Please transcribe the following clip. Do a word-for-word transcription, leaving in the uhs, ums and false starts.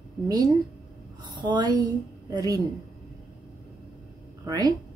Min khairin. Alright?